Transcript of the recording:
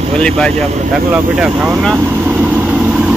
ઓલી બાજુ આપણો ઢગલો પડ્યો ઘઉંનો.